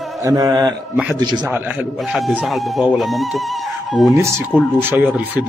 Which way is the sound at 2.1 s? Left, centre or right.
Centre.